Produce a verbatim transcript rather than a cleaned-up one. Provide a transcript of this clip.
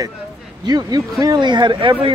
You you clearly had every